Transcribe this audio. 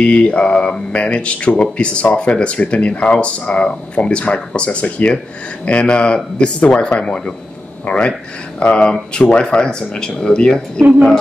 Managed through a piece of software that's written in-house from this microprocessor here. And this is the Wi-Fi module. All right. Through Wi-Fi, as I mentioned earlier, it